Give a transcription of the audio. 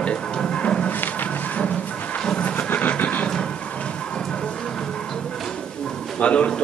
އަލޮޅު.